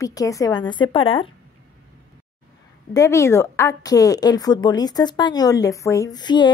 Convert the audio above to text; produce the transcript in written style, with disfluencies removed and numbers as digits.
Piqué se van a separar debido a que el futbolista español le fue infiel.